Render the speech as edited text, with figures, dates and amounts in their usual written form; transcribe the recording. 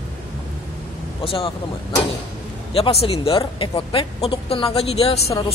Oh, saya nggak ketemu. Nah ini dia pas silinder Ecotec, untuk tenaganya dia 100